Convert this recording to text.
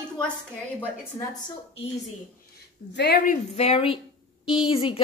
It was scary, but it's not so easy. Very, very easy.